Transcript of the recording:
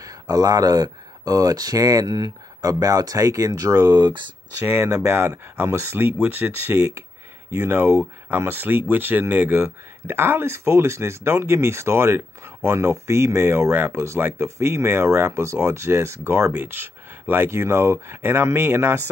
A lot of chanting about taking drugs, chanting about I'ma sleep with your chick, you know, I'ma sleep with your nigga. All this foolishness. Don't get me started on no female rappers. Like, the female rappers are just garbage. Like, you know, and I mean, and I